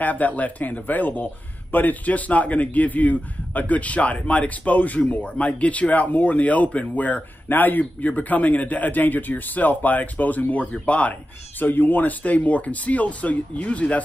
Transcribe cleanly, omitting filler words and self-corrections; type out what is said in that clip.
Have that left hand available, but it's just not going to give you a good shot. It might expose you more. It might get you out more in the open where now you're becoming a danger to yourself by exposing more of your body. So you want to stay more concealed. So usually that's